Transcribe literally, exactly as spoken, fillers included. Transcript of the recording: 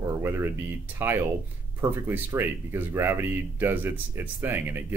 or whether it be tile perfectly straight, because gravity does its, its thing and it